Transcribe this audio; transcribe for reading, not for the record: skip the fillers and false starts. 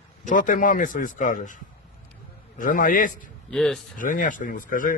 Що ти мамі своїй скажеш? Жена есть? Есть. Жене что-нибудь скажи.